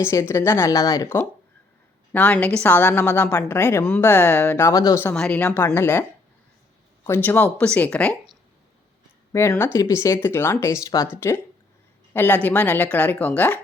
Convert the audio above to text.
சேர்த்துருந்தா நல்லா தான் இருக்கும். நான் இன்றைக்கி சாதாரணமாக தான் பண்ணுறேன். ரொம்ப ரவை தோசை மாதிரிலாம் பண்ணலை. கொஞ்சமாக உப்பு சேர்க்குறேன். வேணும்னா திருப்பி சேர்த்துக்கலாம் டேஸ்ட் பார்த்துட்டு. எல்லாத்தையுமே நல்லா கிளறிக்கோங்க.